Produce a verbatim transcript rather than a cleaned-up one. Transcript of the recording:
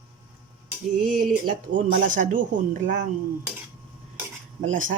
Dili laton, malasaduhon lang. Malasa.